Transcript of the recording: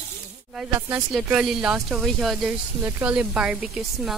Guys, Afna is literally lost over here. There's literally barbecue smell.